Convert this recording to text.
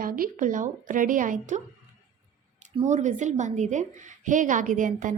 ಆಗಿ ಪುಲಾವ್ ರೆಡಿ ಆಯಿತು. 3 ವಿಸಿಲ್ ಬಂದಿದೆ. ಹೇಗಾಗಿದೆ ಅಂತ.